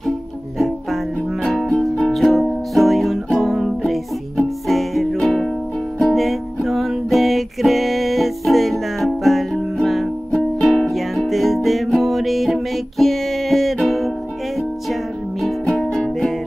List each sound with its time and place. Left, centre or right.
1.4 s music: centre
15.6 s music: centre